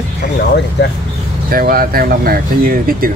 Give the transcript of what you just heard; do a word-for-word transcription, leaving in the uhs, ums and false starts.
Không nổi thì chứ. Theo theo Long này, cái như cái trường.